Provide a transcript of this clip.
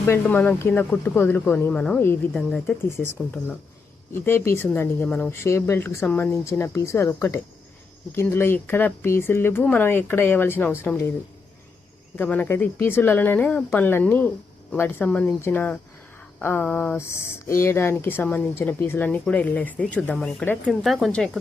Belt మనం కింద కుట్టుకు వదులుకొని మనం ఈ విధంగా అయితే తీసేసుకుంటున్నాం. ఇదే పీస్ ఉందండి. ఇంకా మనం షేప్ బెల్ట్కి సంబంధించిన పీసు అదొక్కటే. ఇంక ఇందులో ఎక్కడ పీసులు లేవు, మనం ఎక్కడ వేయవలసిన అవసరం లేదు. ఇంకా మనకైతే ఈ పీసులలోనే పనులన్నీ వాటికి సంబంధించిన వేయడానికి సంబంధించిన పీసులన్నీ కూడా వెళ్ళేస్తాయి. చూద్దాం మనం ఇక్కడ కింద కొంచెం ఎక్కువ.